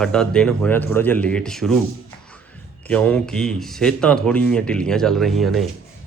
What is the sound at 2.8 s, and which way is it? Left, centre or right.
Speech, centre.